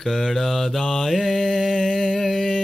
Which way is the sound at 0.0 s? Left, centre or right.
Centre.